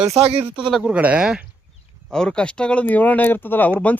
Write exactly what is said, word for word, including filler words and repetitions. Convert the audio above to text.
ಕೆಲಸ ಆಗಿರ್ತದಲ್ಲ ಗುರುಗಳೇ, ಅವ್ರ ಕಷ್ಟಗಳು ನಿವಾರಣೆ ಆಗಿರ್ತದಲ್ಲ, ಅವ್ರು ಬಂದು.